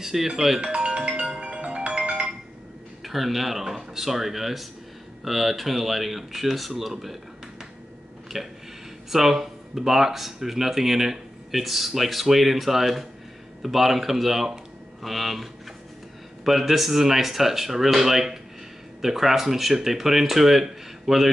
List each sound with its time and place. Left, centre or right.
0.0 s speech: centre
0.7 s music: centre
3.0 s speech: centre
8.3 s speech: centre
16.4 s speech: centre